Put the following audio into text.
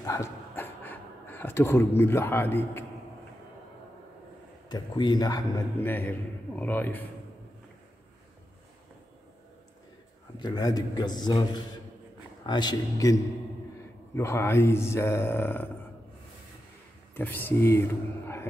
هتخرج من اللوحة عليك. تكوين أحمد ماهر رائف. عبد الهادي الجزار عاشق الجن، لوحة عايزة تفسير.